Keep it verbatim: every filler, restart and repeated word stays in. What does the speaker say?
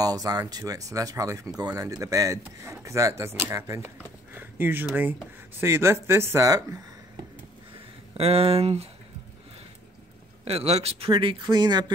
Falls onto it, so that's probably from going under the bed, because that doesn't happen usually. So you lift this up, and it looks pretty clean up.